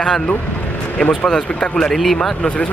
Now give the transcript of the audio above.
Viajando. Hemos pasado espectacular en Lima. No se les